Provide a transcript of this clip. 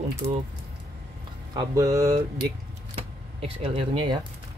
Untuk kabel jack XLR nya ya.